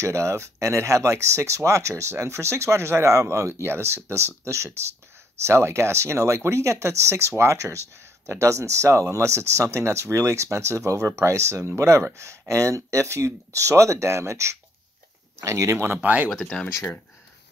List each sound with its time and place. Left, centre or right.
0.0 s speech: right
15.8 s speech: right
16.3 s speech: centre
16.6 s speech: left